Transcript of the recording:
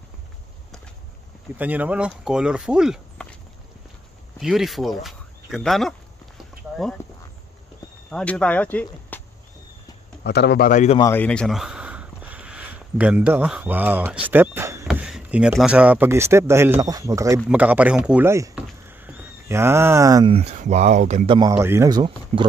Kita nyo naman, oh, colorful. Beautiful. Ganda, no? Oh. Ah, dito tayo, Chi. Ah, tara, baba tayo dito mga kainags, ano? Ganda, oh. Wow. Step. Ingat lang sa pag-step dahil nako, magkakaparehong kulay. Yan. Wow, ganda mga kainags, oh.